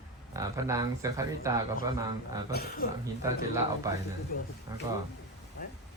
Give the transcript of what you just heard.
พระนางสังฆมิตากับพระนางพระมหินทเถระเอาไปนะแล้วก็